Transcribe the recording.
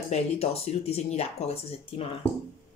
Belli tosti tutti i segni d'acqua questa settimana.